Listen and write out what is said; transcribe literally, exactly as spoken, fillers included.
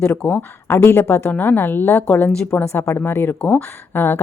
இருக்கும். அடியில் பார்த்தோன்னா நல்லா குழஞ்சி போன சாப்பாடு மாதிரி இருக்கும்.